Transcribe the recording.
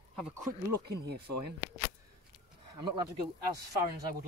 Have a quick look in here for him. I'm not allowed to go as far in as I would.